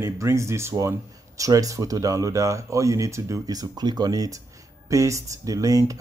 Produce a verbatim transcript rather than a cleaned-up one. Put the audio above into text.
It brings this one, Threads Photo Downloader. All you need to do is to click on it, paste the link.